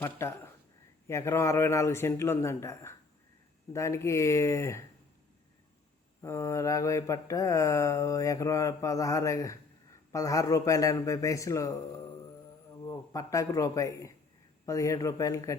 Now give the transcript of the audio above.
పట్టా ఎకరం 64 సెంట్లు ఉందంట. దానికి రాఘవయ్య పట్ట ఎకరం 16 రూపాయల 80 పైసలు, పట్టాకు రూపాయి, 17 రూపాయలు.